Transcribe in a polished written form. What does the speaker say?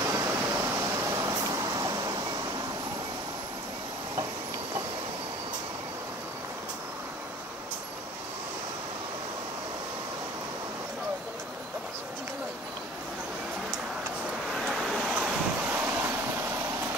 (no speech)